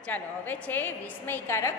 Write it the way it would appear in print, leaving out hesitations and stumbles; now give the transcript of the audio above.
ચાલો, હવે છે વિસ્મયકારક.